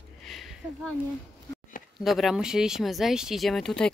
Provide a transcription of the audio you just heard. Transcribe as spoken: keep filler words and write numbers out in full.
Cofanie. Dobra, musieliśmy zejść, idziemy tutaj.